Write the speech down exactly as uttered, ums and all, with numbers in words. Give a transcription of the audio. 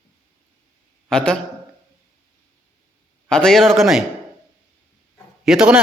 आता आता येणार का नाही? येतो का नाही?